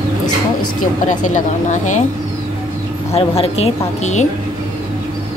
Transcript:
इसको इसके ऊपर ऐसे लगाना है भर भर के, ताकि ये।